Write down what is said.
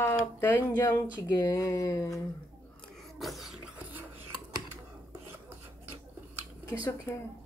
된장찌개. 계속해.